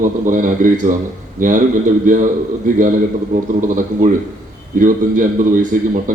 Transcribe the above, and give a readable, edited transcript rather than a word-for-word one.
മാത്രം പറയാൻ ആഗ്രഹിച്ചതാണ്. ഞാനും എന്റെ വിദ്യാർത്ഥി കാലഘട്ടത്തിൽ പ്രവർത്തനത്തോടെ നടക്കുമ്പോൾ 25-50 പൈസയ്ക്ക് മട്ടൻ.